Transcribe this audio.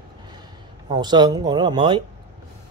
Màu sơn cũng còn rất là mới.